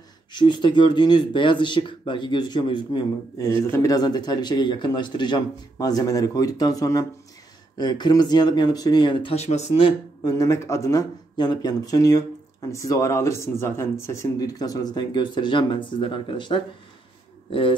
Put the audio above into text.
Şu üstte gördüğünüz beyaz ışık belki gözüküyor mu gözükmüyor mu? Zaten birazdan detaylı bir şekilde yakınlaştıracağım malzemeleri koyduktan sonra. Kırmızı yanıp yanıp sönüyor, yani taşmasını önlemek adına yanıp yanıp sönüyor. Hani siz o ara alırsınız zaten, sesini duyduktan sonra zaten göstereceğim ben sizlere arkadaşlar.